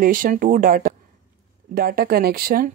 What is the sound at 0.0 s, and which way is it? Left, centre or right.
Speech, right.